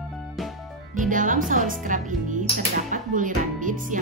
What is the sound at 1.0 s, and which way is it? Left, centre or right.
Music, right.